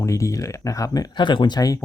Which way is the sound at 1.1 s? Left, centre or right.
Left.